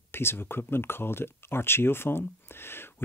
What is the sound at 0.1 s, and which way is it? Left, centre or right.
Speech, left.